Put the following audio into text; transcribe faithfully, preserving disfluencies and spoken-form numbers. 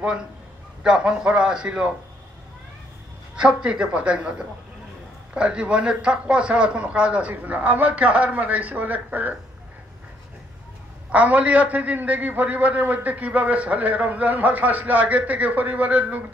জীবন যাপন করা ছিল সবচেয়ে প্রাধান্য দেওয়া। তার জীবনে তাকওয়া ছাড়া কোনো কাজ আছিল না। আমাকে হার মানাইছে অনেক টাকা। আমলিয়াতে জিন্দেগি পরিবারের মধ্যে কিভাবে চলে, রমজান মাস আসলে আগে থেকে পরিবারের লোক।